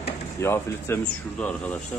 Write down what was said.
Yağ filtremiz şurada arkadaşlar.